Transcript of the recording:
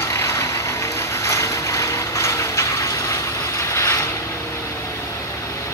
(no speech)